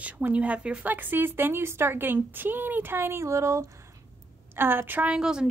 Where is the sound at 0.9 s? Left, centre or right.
Right.